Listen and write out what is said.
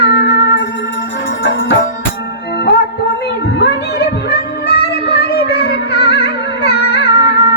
ও তুমি ধনির ভান্ডার, গরিবের কান্ডার।